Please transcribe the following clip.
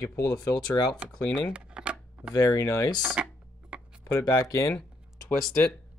You pull the filter out for cleaning. Very nice. Put it back in, twist it.